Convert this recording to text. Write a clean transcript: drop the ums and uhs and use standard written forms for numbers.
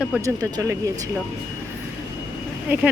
পর্যন্ত চলে গিয়েছিল। এখানে।